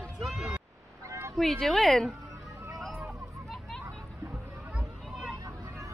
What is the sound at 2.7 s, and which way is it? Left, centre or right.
Vehicle, centre.